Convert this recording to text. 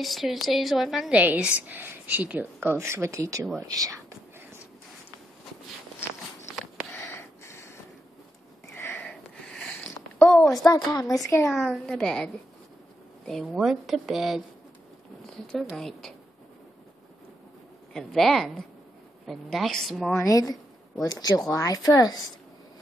Tuesdays, or Mondays. She goes to a teacher workshop. Oh, it's night time. Let's get on the bed. They went to bed the night. And then, the next morning was July 1st.